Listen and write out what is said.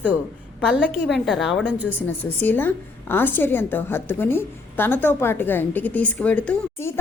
పల్లకీ వెంట రావడం చూసిన సుశీల ఆశ్చర్యంతో హత్తుకుని తనతో పాటుగా ఇంటికి తీసుకువెడుతూ.